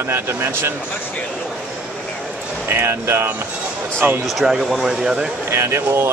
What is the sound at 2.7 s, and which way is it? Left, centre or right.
Speech, right.